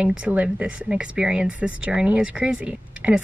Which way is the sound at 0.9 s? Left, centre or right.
Right.